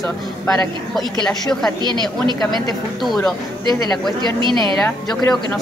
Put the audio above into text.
Y que La Rioja tiene únicamente futuro desde la cuestión minera, yo creo que